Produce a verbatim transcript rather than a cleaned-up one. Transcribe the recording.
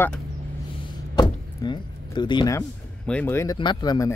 Đấy, tự tin lắm, mới mới nứt mắt ra mà.